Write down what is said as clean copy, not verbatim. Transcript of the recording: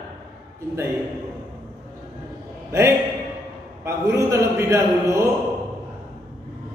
Cintai. Baik, Pak Guru terlebih dahulu.